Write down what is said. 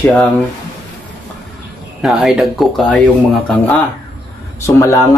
Siyang naay dagko kaayong mga kanga. So malanga.